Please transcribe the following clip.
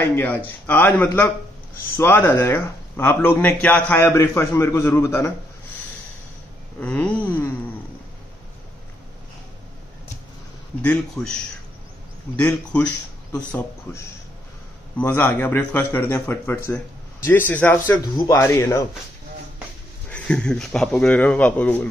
खाएंगे आज, आज मतलब स्वाद आ जाएगा। आप लोग ने क्या खाया ब्रेकफास्ट में मेरे को जरूर बताना। दिल खुश, दिल खुश तो सब खुश। मजा आ गया। ब्रेकफास्ट करते हैं फटफट से। जिस हिसाब से धूप आ रही है ना, पापा को लग रहा है, मैं पापा को बोल।